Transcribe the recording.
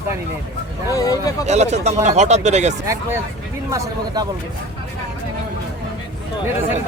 এলাচের দাম মানে হঠাৎ বেড়ে গেছে। 3 মাসের মধ্যে ডাবল।